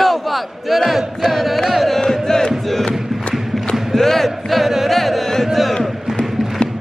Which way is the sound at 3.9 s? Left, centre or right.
Centre.